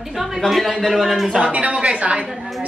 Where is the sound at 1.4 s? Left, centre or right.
Right.